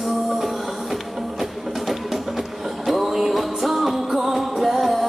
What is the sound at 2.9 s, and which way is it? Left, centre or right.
Music, centre.